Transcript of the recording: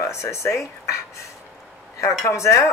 Right, so see how it comes out?